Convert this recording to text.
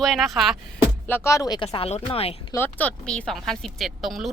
ด้วยนะคะ แล้วก็ดูเอกสารรถหน่อย รถจดปี 2017 ตรงรุ่น